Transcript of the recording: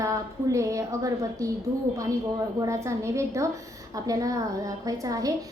फुले, अगरबत्ती, धूप आणि गोडाचा नैवेद्य आपल्याला दाखवायचा आहे.